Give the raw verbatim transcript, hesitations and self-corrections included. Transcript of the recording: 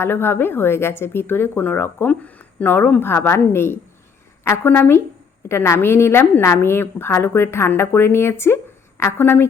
ভালোভাবে হয়ে গেছে, ভিতরে কোনো রকম নরম ভাব আর নেই। এখন আমি এটা নামিয়ে নিলাম, নামিয়ে ভালো করে ঠান্ডা করে নিয়েছি। এখন আমি।